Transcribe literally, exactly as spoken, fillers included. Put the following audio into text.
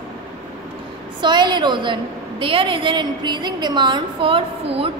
Soil erosion. There is an increasing demand for food.